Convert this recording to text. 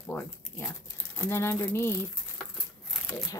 Board, yeah. And then underneath, it